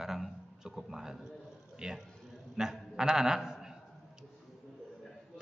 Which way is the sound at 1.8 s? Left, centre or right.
Centre.